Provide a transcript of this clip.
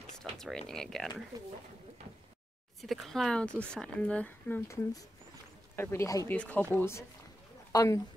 It starts raining again. See the clouds all sat in the mountains. I really hate these cobbles. I'm